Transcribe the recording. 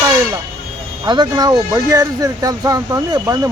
ಇಲ್ಲ. ಅದಕ್ಕೆ ನಾವು ಬಗೆಹರಿಸಿದ ಕೆಲಸ ಅಂತಂದು ಬಂದು.